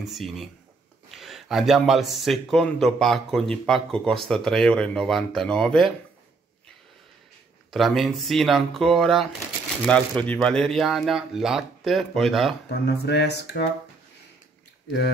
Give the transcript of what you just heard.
Tramezzini. Andiamo al secondo pacco, ogni pacco costa 3,99 euro. Tramezzino ancora, un altro di valeriana, latte, poi da panna fresca.